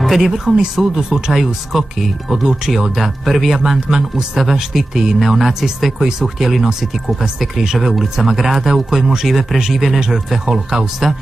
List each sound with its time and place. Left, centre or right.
0.0 s speech: centre
9.9 s speech: centre